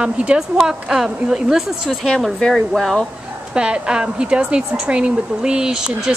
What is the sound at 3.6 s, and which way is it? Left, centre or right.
Speech, centre.